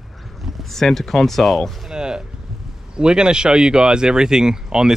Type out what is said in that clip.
Center console. We're going to show you guys everything on this.